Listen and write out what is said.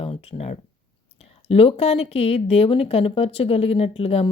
ఉంటున్నాడు. లోకానికి దేవుని కనుపరచగలిగినట్లుగా.